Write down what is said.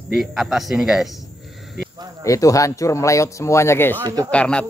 Di atas sini guys. Itu hancur melayot semuanya guys. Itu karena